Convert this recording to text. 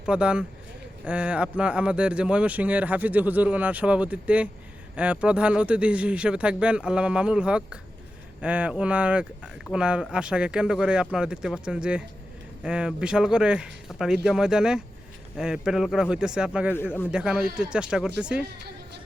প্রধান আপনার আমাদের যে ময়মনসিংহের হাফিজি হুজুর, ওনার সভাপতিত্বে প্রধান অতিথি হিসেবে থাকবেন আল্লামা মামুনুল হক। ওনার আশাকে কেন্দ্র করে আপনারা দেখতে পাচ্ছেন যে বিশাল করে আপনার ঈদগাহ ময়দানে প্যান্ডেল করা হইতেছে। আপনাকে আমি দেখানোর একটু চেষ্টা করতেছি।